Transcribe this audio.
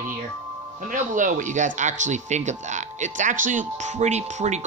Here. Let me know below what you guys actually think of that. It's actually pretty, pretty